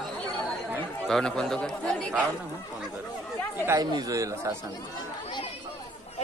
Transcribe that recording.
ભાવને ફોન તો કર. ભાવને હું ફોન કરે? એ કાયમી જોયેલા સાસણમાં.